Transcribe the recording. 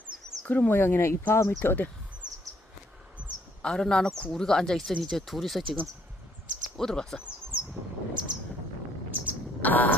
그런 모양이네. 이 바위 밑에 어디 알을 놔놓고 우리가 앉아 있으니 저 둘이서 지금 어디로 갔어? 아.